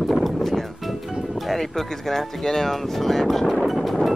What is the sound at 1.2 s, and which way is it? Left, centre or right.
Speech, centre.